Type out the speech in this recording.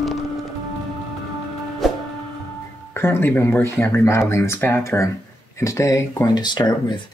Currently been working on remodeling this bathroom, and today going to start with